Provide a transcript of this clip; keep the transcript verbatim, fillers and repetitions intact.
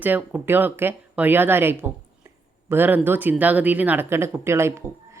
കുട്ടികളൊക്കെ വഴിയാധാരമായി പോകും. വേറെന്തോ ചിന്താഗതിയിൽ നടക്കേണ്ട കുട്ടികളായി പോകും.